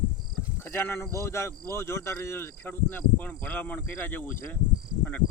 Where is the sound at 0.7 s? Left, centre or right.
Left.